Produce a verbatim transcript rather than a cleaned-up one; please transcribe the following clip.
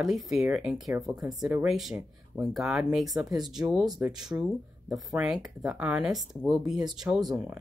Fear and careful consideration. When God makes up his jewels, the true, the frank, the honest will be his chosen one.